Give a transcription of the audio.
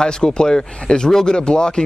High school player, is real good at blocking.